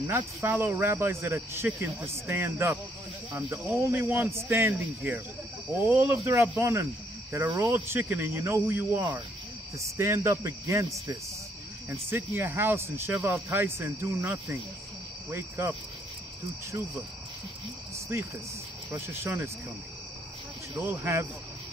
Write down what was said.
Not follow rabbis that are chicken to stand up. I'm the only one standing here. All of the Rabbanim that are all chicken, and you know who you are, to stand up against this and sit in your house and Shev Al Taisa and do nothing. Wake up, do tshuva, slichas. Rosh Hashanah is coming. We should all have